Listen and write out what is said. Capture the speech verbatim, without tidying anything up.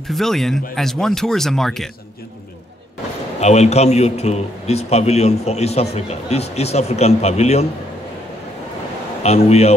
Pavilion as one tourism market. I welcome you to this pavilion for East Africa, this East African pavilion, and we are.